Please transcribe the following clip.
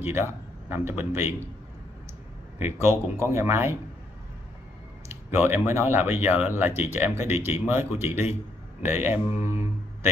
Gì đó, nằm trong bệnh viện. Thì cô cũng có nghe máy. Rồi em mới nói là bây giờ là chị cho em cái địa chỉ mới của chị đi để em.